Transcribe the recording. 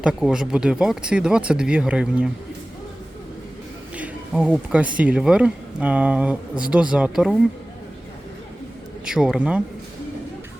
Також буде в акції 22 гривні. Губка Silver з дозатором. Чорна.